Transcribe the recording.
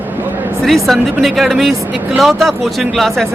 Shri Sandipani academy इकलौता coaching class ऐसा।